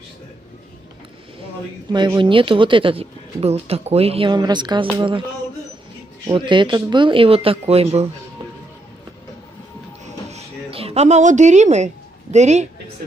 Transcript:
Моего нету. Вот этот был такой, я вам рассказывала. Вот этот был и вот такой был. Ama o deri mi? Deri?